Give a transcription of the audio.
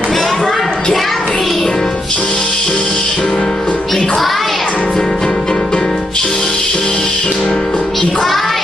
Never get me. Shh. Be quiet. Shh. Be quiet.